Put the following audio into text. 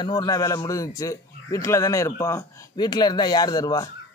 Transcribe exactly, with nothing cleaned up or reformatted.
நூறு நாள் வேலை முடிஞ்சிச்சு, வீட்டில் தானே இருப்போம். வீட்டில் இருந்தால் யார் தருவா?